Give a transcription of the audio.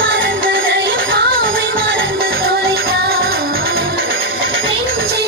மறந்ததையும் பாவை மறந்து தொலைத்தாள். நெஞ்சில்.